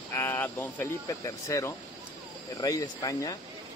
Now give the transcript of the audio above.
A don Felipe III, el rey de España.